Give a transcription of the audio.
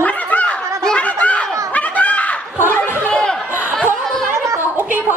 오케이.